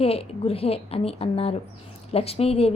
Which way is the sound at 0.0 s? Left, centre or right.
Left.